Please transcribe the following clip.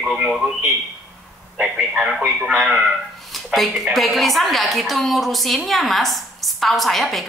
Nggo ngurusi backlisanku iku mang. Backlisan nggak gitu ngurusinnya, Mas. Setahu saya.